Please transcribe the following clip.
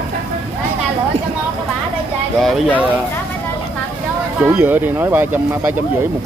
Đây là lựa cho ngon của bà đây về. Rồi bây giờ chủ dựa thì nói 300, 350 một.